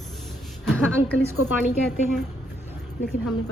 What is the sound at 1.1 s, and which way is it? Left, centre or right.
Speech, left.